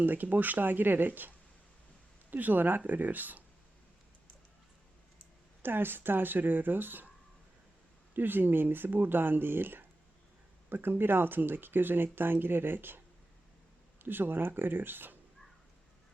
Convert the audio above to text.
Boşluğa girerek düz olarak örüyoruz. Tersi ters örüyoruz. Düz ilmeğimizi buradan değil, bakın bir altındaki gözenekten girerek düz olarak örüyoruz.